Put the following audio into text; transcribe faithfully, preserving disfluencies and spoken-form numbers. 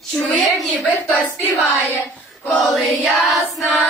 Чує, ніби хтось співає, коли ясна.